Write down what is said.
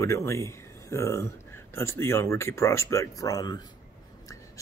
Evidently, that's the young rookie prospect from